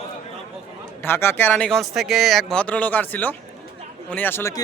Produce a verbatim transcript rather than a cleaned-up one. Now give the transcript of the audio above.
ঢাকা কেরানীগঞ্জ থেকে এক ভদ্রলোক আসছিল, উনি আসলে কি।